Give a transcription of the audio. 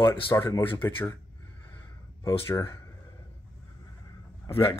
Star Trek motion picture poster. I've got